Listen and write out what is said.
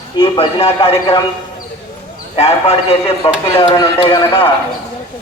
ఈ భజన కార్యక్రమం ఏర్పాటు చేసే భక్తులు ఎవరైనా ఉంటే గనక.